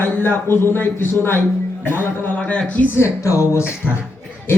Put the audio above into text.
আইল্লা ওজু নাই কিছু নাই, মালা টালা লাগায়া কি যে একটা অবস্থা।